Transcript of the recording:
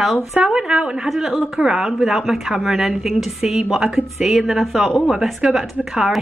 So I went out and had a little look around without my camera and anything to see what I could see, and then I thought, oh, I best go back to the car. I